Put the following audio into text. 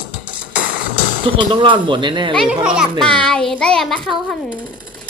ทุกคนต้องรอดหมดแน่ๆเลย ไม่มี เพราะ ใครอยาก ว่ามันหนึ่ง ตายได้ยังไม่เข้าห้อง